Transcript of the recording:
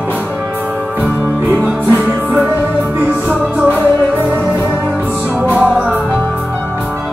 I mattini freddi sotto le lenzuola.